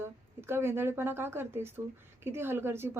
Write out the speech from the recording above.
इतका वेंधळेपणा का करतेस तू? किती हलगर्जीपणा.